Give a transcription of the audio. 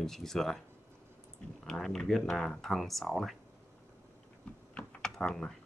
Chỉnh sửa này. Đấy, mình viết là thăng 6 này, thăng này.